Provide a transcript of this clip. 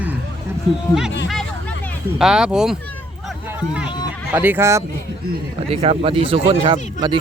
ครับผม สวัสดีครับ สวัสดีครับ สวัสดีสุคนครับสวัสดี